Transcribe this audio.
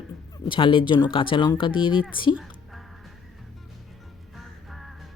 ঝালের জন্য কাঁচা লঙ্কা দিয়ে দিচ্ছি।